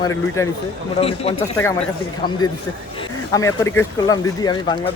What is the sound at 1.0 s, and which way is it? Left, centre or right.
Speech, left.